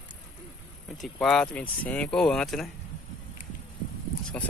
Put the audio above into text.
24, 25 ou antes, né?